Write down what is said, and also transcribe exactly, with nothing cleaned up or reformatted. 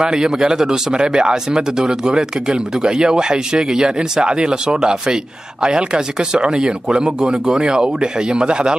Magaalada Dhuusamareeb ee caasimada dowlad goboleedka Galmudug ayaa waxay sheegayaan in saacadihii lasoo dhaafay ay halkaasi ka soconayeen kulamo goonigooni ah oo u dhexeeya madaxda.